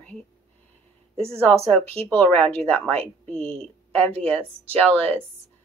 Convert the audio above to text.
Right? This is also people around you that might be envious, jealous.